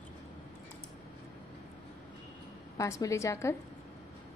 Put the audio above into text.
पास में ले जाकर।